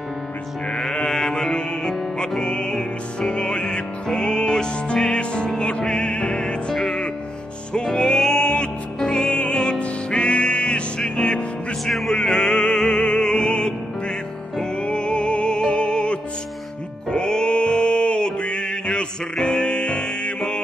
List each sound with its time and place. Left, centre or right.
0.7 s music: left
2.4 s music: left
6.5 s music: left
11.8 s music: centre
12.1 s music: left
17.1 s mantra: left
19.4 s music: left